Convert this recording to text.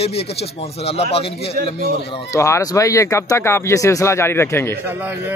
ये भी एक अच्छे स्पॉन्सर है, अल्लाह पाक इनकी लंबी उम्र करा। तो हारिस भाई, ये कब तक आप ये सिलसिला जारी रखेंगे?